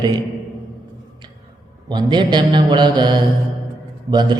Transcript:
ಒಂದೇ ಟೈಮ್ನಾಗ ಒಳಗೆ ಬಂದ್ರಲ್ಲ.